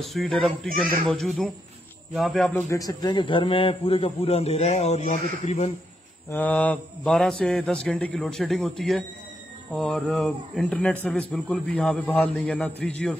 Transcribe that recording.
सुई डेरा बुगटी के अंदर मौजूद हूँ। यहाँ पे आप लोग देख सकते हैं कि घर में पूरे का पूरा अंधेरा है और यहाँ पे तकरीबन 12 से 10 घंटे की लोड शेडिंग होती है और इंटरनेट सर्विस बिल्कुल भी यहाँ पे बहाल नहीं है, ना 3G और।